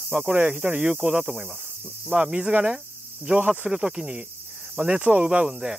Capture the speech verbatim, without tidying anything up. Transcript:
まあ、これ非常に有効だと思います。まあ、水がね、蒸発するときに、まあ、熱を奪うんで。